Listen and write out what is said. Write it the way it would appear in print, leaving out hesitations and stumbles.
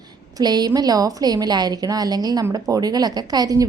Flame law ഫ്ലെയിമിലായിരിക്കണം, അല്ലെങ്കിൽ നമ്മുടെ പൊടികളൊക്കെ കരിഞ്ഞു.